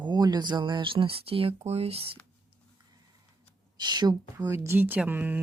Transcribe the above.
Алкоголю, залежності якоїсь, щоб дітям.